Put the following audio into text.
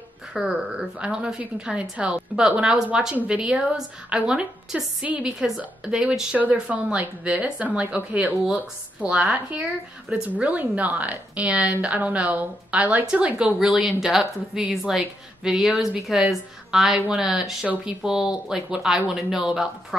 Curve. I don't know if you can kind of tell, but when I was watching videos, I wanted to see because they would show their phone like this and I'm like, okay, it looks flat here, but it's really not. And I don't know, I like to like go really in depth with these like videos because I want to show people like what I want to know about the